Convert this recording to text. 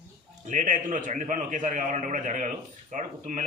Late అవుతుండొచ్చు, అన్ని పనులు ఒకేసారి కావాలంటే కూడా జరగదు. కాబట్టి.